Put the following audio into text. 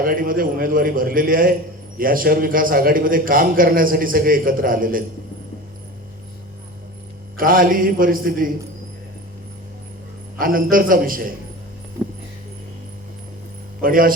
आघाडीमध्ये उमेदवारी भरलेली आहे. या शहर विकास आघाडीमध्ये काम करण्यासाठी सगळे एकत्र आलेले आहेत. का आली ही परिस्थिती हा नंतरचा विषय आहे. पण या